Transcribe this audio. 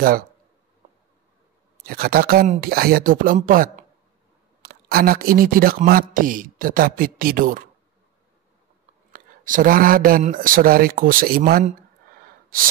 Dia katakan di ayat 24, anak ini tidak mati tetapi tidur. Saudara dan saudariku seiman,